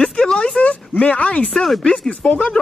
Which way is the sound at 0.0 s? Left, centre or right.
Centre.